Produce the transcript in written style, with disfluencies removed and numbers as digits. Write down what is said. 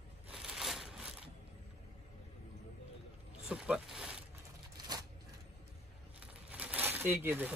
Super. एक ये देखो।